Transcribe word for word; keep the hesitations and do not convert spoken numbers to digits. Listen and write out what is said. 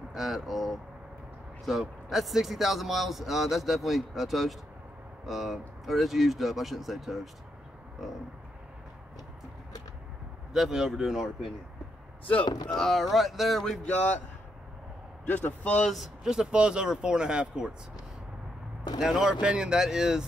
At all. So that's sixty thousand miles. Uh, that's definitely a toast. Uh, or it's used up. I shouldn't say toast. Um, definitely overdue in our opinion. So, uh, right there we've got just a fuzz, just a fuzz over four and a half quarts. Now, in our opinion, that is